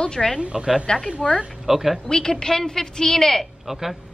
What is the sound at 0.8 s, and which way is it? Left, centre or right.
Speech, centre.